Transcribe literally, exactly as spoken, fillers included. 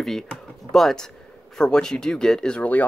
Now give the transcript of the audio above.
But for what you do get is really